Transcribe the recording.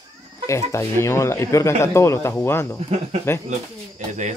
Esta ñola. Y peor que hasta todo lo está jugando. ¿Ves? Ese.